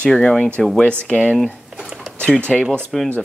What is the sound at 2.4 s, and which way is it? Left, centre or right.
Speech, left.